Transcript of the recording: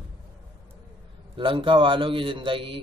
लंका वालों की ज़िंदगी।